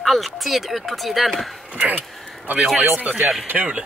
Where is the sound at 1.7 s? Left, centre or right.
Right.